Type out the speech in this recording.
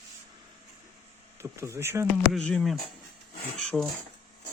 Тобто в звичайному режимі, якщо